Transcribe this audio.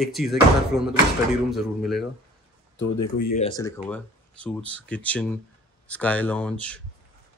एक चीज़ है कि हर फ्लोर में तुम्हें स्टडी रूम ज़रूर मिलेगा। तो देखो ये ऐसे लिखा हुआ है, suites, kitchen, sky lounge.